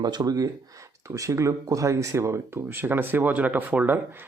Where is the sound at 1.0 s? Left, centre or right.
Right.